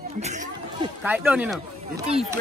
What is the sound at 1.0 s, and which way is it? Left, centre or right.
Speech, centre.